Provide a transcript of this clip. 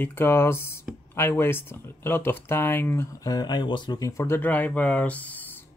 Because I waste a lot of time, I was looking for the drivers.